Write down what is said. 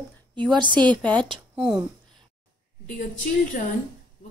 You are safe at home. Dear children,